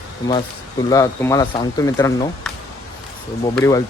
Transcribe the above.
तुम्हाला सांगतो मित्रांनो. सो बोबरी.